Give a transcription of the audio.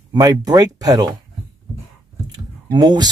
My brake pedal moves.